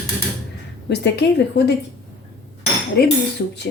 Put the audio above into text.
Ось такий виходить рибний супчик.